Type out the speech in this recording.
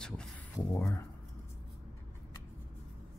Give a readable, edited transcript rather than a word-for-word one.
So 4.